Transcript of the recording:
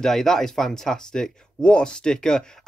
Today. That is fantastic. What a sticker.